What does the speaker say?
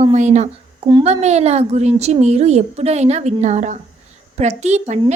మైన కుంభమేళా గురించి మీరు ఎప్పుడైనా విన్నారా? ప్రతి 12.